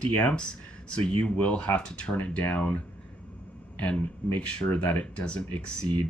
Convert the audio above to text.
amps, so you will have to turn it down and make sure that it doesn't exceed.